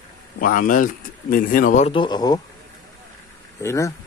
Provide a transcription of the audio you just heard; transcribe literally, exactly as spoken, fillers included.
وعملت من هنا برضو اهو هنا.